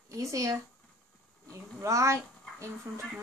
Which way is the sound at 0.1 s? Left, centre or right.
Right.